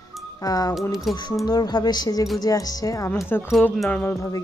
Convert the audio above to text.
উনি খুব সুন্দরভাবে সেজে গুজে আসছে, আমরা তো খুব নর্মালভাবে।